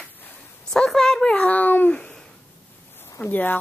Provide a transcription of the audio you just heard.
So glad we're home. Yeah.